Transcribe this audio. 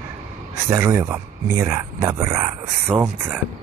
Здоровья вам, мира, добра, солнца.